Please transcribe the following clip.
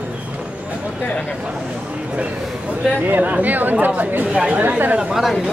ಏ, ಒಂದ್ ಸ್ವಲ್ಪ.